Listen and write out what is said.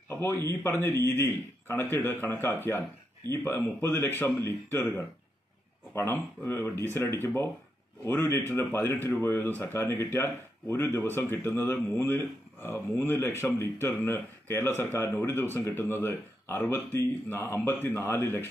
അപ്പോൾ ഈ പറഞ്ഞ രീതിയിൽ കണക്കാക്കിയാൽ ഈ 30 ലക്ഷം ലിറ്ററുകൾ പണം ഡീസൽ അടിക്കുമ്പോൾ ഒരു ലിറ്ററിന് 18 രൂപ വീതം സർക്കാരിന് കിട്ടിയാൽ ഒരു ദിവസം കിട്ടുന്നത് 3 ലക്ഷം ലിറ്ററിന് കേരള സർക്കാരിന് ഒരു ദിവസം കിട്ടുന്നത് 54 ലക്ഷം.